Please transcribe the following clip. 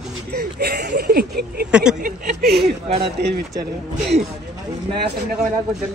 बड़ा तेज पिक्चर है। मैं सुनने को मिला कुछ।